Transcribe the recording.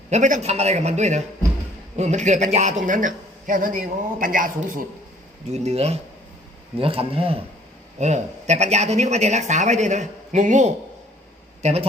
แล้วไม่ต้องทำอะไรกับมันด้วยนะ มันเกิดปัญญาตรงนั้นน่ะแค่นั้นเองอ๋อปัญญาสูงสุดอยู่เหนือขันธ์ห้า แต่ปัญญาตัวนี้ก็ไม่ได้รักษาไว้ด้วยนะโง่ๆแต่มัน